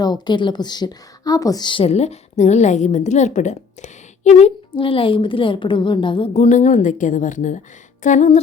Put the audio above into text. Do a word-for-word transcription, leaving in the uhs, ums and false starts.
Okay ആയിട്ടുള്ള position, ആ പൊസിഷനിൽ നിങ്ങൾ ലൈംഗിക ബന്ധത്തിൽ ഏർപ്പെടുക. ഇനി നിങ്ങൾ ലൈംഗിക ബന്ധത്തിൽ ഏർപ്പെടുമ്പോൾ ഉണ്ടാകുന്ന ഗുണങ്ങൾ എന്തൊക്കെയാണെന്ന് പറഞ്ഞത്. കാരണം.